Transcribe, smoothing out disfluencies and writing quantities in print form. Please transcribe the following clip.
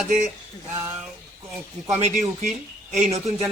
যে কমেডি উকিল এই নতুন।